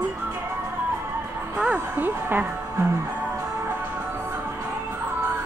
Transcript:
Oh, yeah.